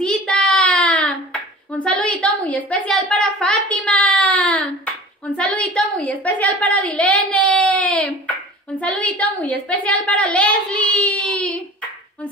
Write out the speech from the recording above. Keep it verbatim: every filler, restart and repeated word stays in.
Un saludito muy especial para Fátima. Un saludito muy especial para Dilene. Un saludito muy especial para Leslie. Un